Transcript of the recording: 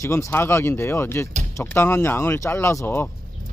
지금 사각인데요. 이제 적당한 양을 잘라서.